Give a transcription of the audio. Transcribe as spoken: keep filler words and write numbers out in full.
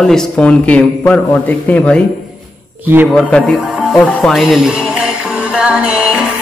इस फोन के ऊपर और देखते हैं भाई कि ये वर्क करती है। और फाइनली।